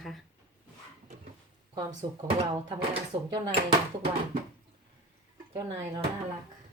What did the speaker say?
ความสุขของเราทำงานส่งเจ้านายทุกวัน เจ้านายเราน่ารัก